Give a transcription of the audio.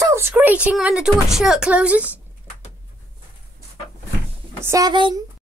Stop screeching when the door shirt closes. 7.